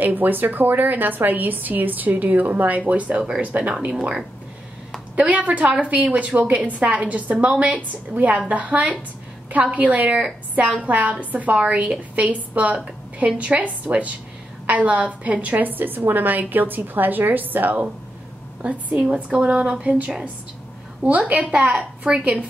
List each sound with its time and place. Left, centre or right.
0.0 s a woman's voice: right
3.9 s speech: centre
5.1 s a woman's voice: right
18.6 s a woman's voice: right
21.0 s a woman's voice: right
21.7 s a woman's voice: centre